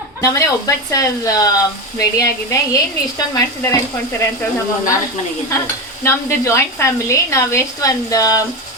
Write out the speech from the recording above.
ನಮ್ಮನೆ ಒಬ್ಬಟ್ಟು sir ready ಆಗಿದೆ. ಏನ್ ಇಷ್ಟೊಂದು ಮಾಡ್ತಿದ್ದಾರೆ ಅನ್ಕೊಂತಾರೆ ಅಂತ ನಮ್ಮಮ್ಮ. ನಾಲ್ಕು ಮನೆಗೆ. ನಮ್ದು ಜಾಯಿಂಟ್ ಫ್ಯಾಮಿಲಿ. ನಾವ್ ಎಷ್ಟು ಒಂದು.